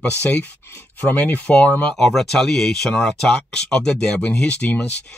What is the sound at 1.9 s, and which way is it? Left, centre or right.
Speech, centre.